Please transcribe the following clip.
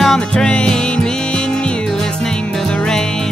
On the train, me and you listening to the rain.